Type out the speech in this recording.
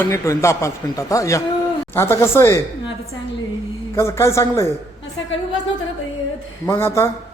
नीट होईल 10-5 मिनिटात हा, या. आता कसं आहे? आता चांगले. कसं काय चांगलं आहे? सकाळी उभाच नव्हतं ना येत. मग आता?